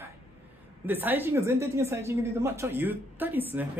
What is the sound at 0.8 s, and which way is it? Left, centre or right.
A woman's voice, centre.